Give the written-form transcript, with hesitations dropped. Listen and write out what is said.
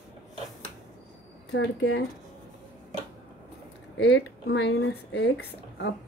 Third क्या है? 8 minus x.